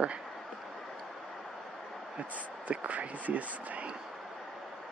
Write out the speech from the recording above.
That's the craziest thing.